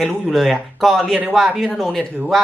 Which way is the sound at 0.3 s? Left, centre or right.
Centre.